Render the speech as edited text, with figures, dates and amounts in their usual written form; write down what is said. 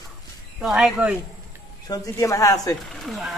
তো হাই কই? সবজি দিয়ে মাহা আছে।